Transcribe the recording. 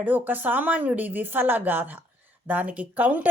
ఒక సామాన్యుడి విఫల గాథ. దానికి కౌంటర్.